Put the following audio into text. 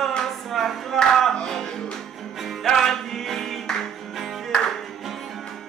À toi, Alléluia. Dans l'iniquité.